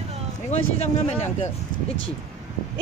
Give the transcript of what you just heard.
没关系，让他们两个一起。